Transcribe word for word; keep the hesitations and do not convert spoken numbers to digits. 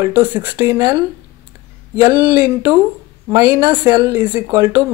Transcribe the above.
To sixteen L, L into minus L is equal to.